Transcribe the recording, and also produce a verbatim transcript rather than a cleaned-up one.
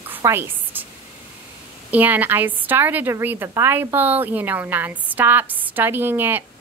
Christ. And I started to read the Bible, you know, nonstop, studying it.